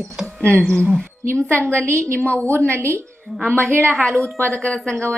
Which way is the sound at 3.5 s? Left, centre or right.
Right.